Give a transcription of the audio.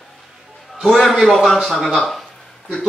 थंय आमी लोकांक सांगलां की.